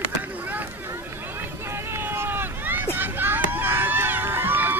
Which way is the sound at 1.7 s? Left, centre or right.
Right.